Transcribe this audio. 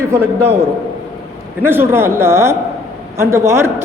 ஃபலக் தான் வரும். என்ன சொல்கிறான் அல்லாஹ்? அந்த வார்த்தை.